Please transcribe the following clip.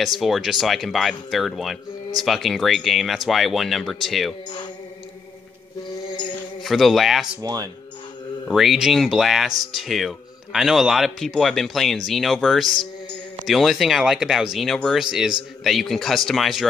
PS4 just so I can buy the third one. It's a fucking great game. That's why it won number 2. For the last one, Raging Blast 2. I know a lot of people have been playing Xenoverse. The only thing I like about Xenoverse is that you can customize your